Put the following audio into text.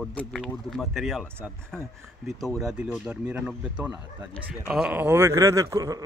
Od materijala. Sad bi to uradili od armiranog betona, a tad je sve A ove grede.